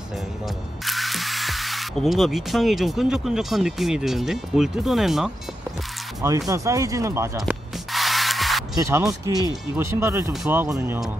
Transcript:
2만원. 뭔가 밑창이 좀 끈적끈적한 느낌이 드는데? 뭘 뜯어냈나? 아, 일단 사이즈는 맞아. 제 자노스키 이거 신발을 좀 좋아하거든요.